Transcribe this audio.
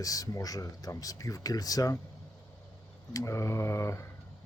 Може, там з півкільця.